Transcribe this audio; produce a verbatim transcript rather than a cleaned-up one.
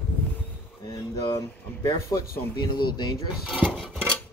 And um, I'm barefoot, so I'm being a little dangerous.